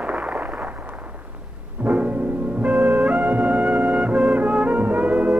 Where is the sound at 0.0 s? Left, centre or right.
Right.